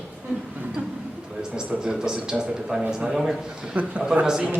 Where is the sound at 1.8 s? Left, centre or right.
Centre.